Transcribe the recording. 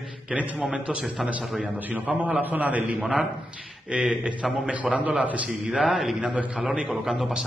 Que en este momento se están desarrollando. Si nos vamos a la zona del Limonar, estamos mejorando la accesibilidad, eliminando escalones y colocando